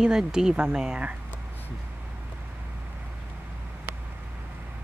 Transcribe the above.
The Diva Mare.